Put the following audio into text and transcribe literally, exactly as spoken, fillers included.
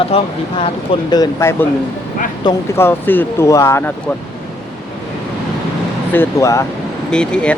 ท่องสีพาทุกคนเดินไปเบิ่งตรงที่เขาซื้อตั๋วนะทุกคน ซื้อตั๋ว บี ที เอส.